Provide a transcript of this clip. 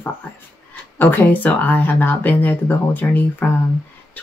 Okay, so I have not been there through the whole journey from